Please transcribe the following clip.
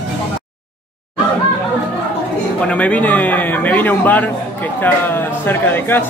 Bueno, me vine a un bar que está cerca de casa.